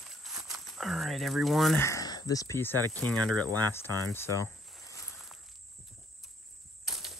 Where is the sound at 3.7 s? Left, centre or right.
Centre.